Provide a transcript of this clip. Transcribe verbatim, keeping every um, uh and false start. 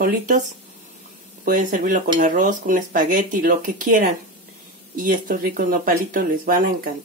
Solitos pueden servirlo con arroz, con espagueti, lo que quieran. Y estos ricos nopalitos les van a encantar.